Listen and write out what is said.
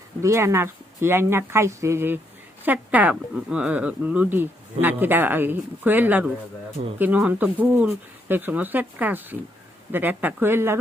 দুই আনার কি আইনা খাইছে যে সেটটা লুডি না কিটা খোয়েল লাড়ু, কিন্তু হন তো গুল, সেই সময় সেটকা আসি একটা খোয়েল লাড়ু।